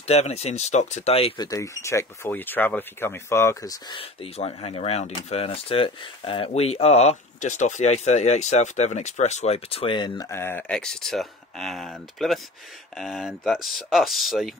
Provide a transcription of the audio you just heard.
Devon. It's in stock today, but do check before you travel if you're coming far, because these won't hang around, in fairness to it. We are just off the A38 South Devon Expressway between Exeter and Plymouth, and that's us. So you can